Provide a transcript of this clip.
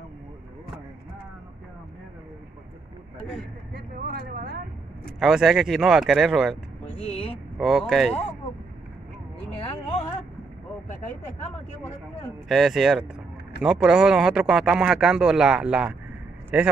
Ah, o sea que aquí no va a querer, Roberto. Pues sí. Ok. No, y me dan hojas o pescadito de escama, ¿qué vos? Es cierto. No, por eso nosotros cuando estamos sacando esa.